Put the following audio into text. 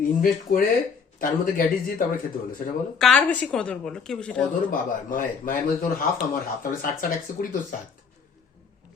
Invest করে তার মধ্যে গ্যাটিস দিয়ে তারপরে খেতে হলো, সেটা বলো। কার বেশি কদর বলো, কে বেশি টাকা? কদর বাবার, মায়ের মধ্যে তোর হাফ, আমার হাফ, তাহলে 60 60 120, তোর 7।